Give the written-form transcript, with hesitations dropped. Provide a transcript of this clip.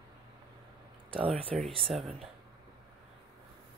$1.37.